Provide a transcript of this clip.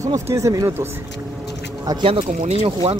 Unos 15 minutos. Aquí ando como niño jugando.